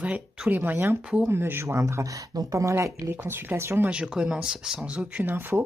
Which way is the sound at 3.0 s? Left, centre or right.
Right.